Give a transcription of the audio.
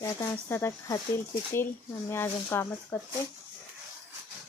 ते आता मस्त आता खातील पितील, मग मी अजून कामच करते.